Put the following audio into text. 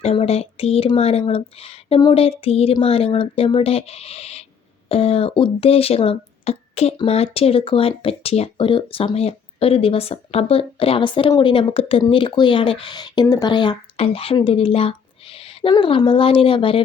നമ്മുടെ തീരുമാനങ്ങളും നമ്മുടെ ഉദ്ദേശങ്ങളും ഒക്കെ മാറ്റിയെടുക്കുവാൻ പറ്റിയ ഒരു സമയം, ഒരു ദിവസം റബ്ബ് ഒരവസരം കൂടി നമുക്ക് തന്നിരിക്കുകയാണ് എന്ന് പറയാം. അൽഹംദുലില്ലാ. നമ്മൾ റമളാനിനെ.